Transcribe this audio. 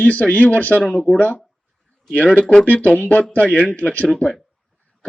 ಈ ವರ್ಷನೂ ಕೂಡ 2 ಕೋಟಿ 98 ಲಕ್ಷ ರೂಪಾಯಿ.